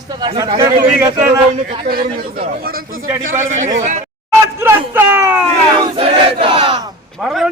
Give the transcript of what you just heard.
सत्कार तुम्ही घेताय ना? तुमच्या डिपार्टमेंट.